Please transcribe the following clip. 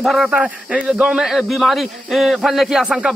भर रहता है, गांव में बीमारी फैलने की आशंका।